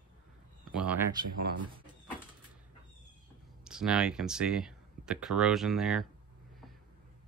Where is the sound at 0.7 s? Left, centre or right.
Centre.